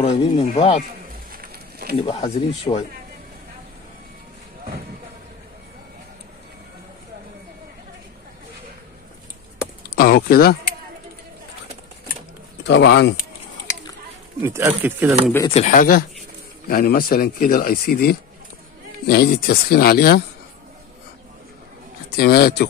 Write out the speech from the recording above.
قريبين من بعض نبقى حذرين شوية. اهو كده. طبعا نتأكد كده من بقية الحاجة، يعني مثلا كده ال IC دي نعيد التسخين عليها، احتمال.